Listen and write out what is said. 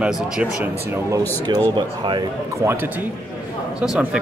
As Egyptians, you know, low skill but high quantity. So that's what I'm thinking.